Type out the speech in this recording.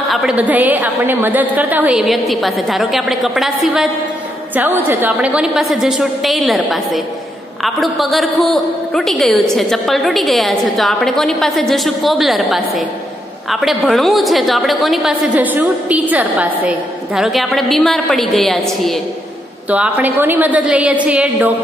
આપણે બધાએ આપણને મદદ કરતા હોય એ વ્યક્તિ પાસે. ધારો કે આપણે કપડાં સીવા જવું છે તો આપણે કોની પાસે જશું? ટેલર પાસે. આપણું પગરખું તૂટી ગયું છે, ચપ્પલ તૂટી ગયા છે, તો આપણે કોની પાસે જશું? કોબલર પાસે. આપણે ભણવું છે તો આપણે કોની પાસે જશું? ટીચર પાસે. ધારો કે આપણે બીમાર પડી ગયા છીએ તો આપણે કોની મદદ લઈએ છીએ?